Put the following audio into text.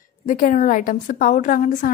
ഇതൊക്കെയാണ് items. Powder അങ്ങനത്തെ.